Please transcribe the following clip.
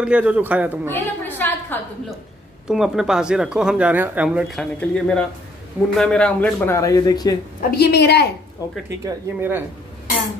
लिया जो जो खाया तुमने। ये लो प्रसाद खाओ तुम लोग। तुम अपने पास ही रखो, हम जा रहे हैं ऑमलेट खाने के लिए। मेरा मुन्ना मेरा ऑमलेट बना रहा है, ये देखिए। अब ये मेरा है। ओके ठीक है, ये मेरा है। हाँ।